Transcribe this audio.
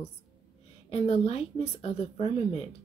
And the lightness of the firmament.